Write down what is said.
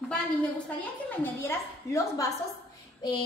Vani, me gustaría que me añadieras los vasos.